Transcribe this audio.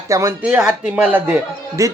त्या म्हणते हत्ती मला दे दे.